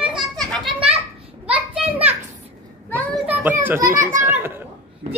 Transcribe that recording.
सबसे खतरनाक बच्चन मैक्स। बच्चन।